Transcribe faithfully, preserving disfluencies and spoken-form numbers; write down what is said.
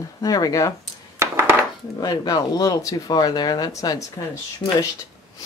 There we go. I might have gone a little too far there. That side's kind of smushed.